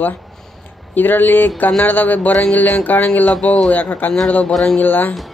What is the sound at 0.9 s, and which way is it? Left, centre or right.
Speech, left.